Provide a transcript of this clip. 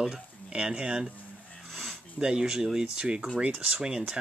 And hand. That usually leads to a great swing and